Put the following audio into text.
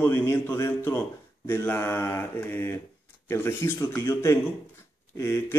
Movimiento dentro de el registro que yo tengo, que